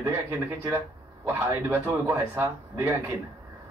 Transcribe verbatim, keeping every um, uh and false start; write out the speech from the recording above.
Deegaankeenna ka jira waxa ay dhibaato weyn ku haysaa deegaankeenna.